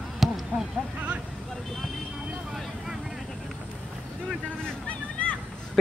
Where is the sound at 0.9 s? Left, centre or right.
Right.